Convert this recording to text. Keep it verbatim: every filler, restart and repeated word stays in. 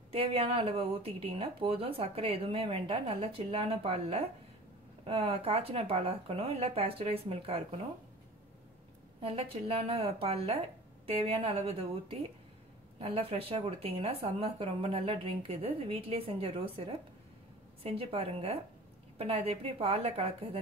தேவையான அளவை ஊற்றிக்கிட்டிங்கன்னா போதும். சர்க்கரை எதுவுமே வேண்டாம். நல்லா சில்லான பாலில், காய்ச்சின பாலாக இருக்கணும், இல்லை பேஸ்டரைஸ் மில்காக இருக்கணும். நல்லா சில்லான பாலில் தேவையான அளவு இதை ஊற்றி நல்லா ஃப்ரெஷ்ஷாக கொடுத்தீங்கன்னா சம்மருக்கு ரொம்ப நல்ல ட்ரிங்க் இது. இது வீட்டிலே செஞ்ச ரோஸ் சிரப். செஞ்சு பாருங்கள். இப்போ நான் இதை எப்படி பாலில் கலக்குறது.